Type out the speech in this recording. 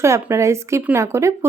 আপনারা স্কিপ না করে।